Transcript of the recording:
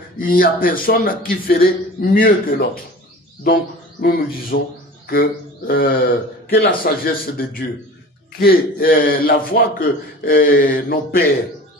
Il n'y a personne qui ferait mieux que l'autre. Donc, nous nous disons que la sagesse de Dieu, que la voie que nos pères